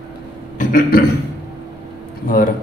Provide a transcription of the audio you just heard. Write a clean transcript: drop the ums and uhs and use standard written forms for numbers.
और।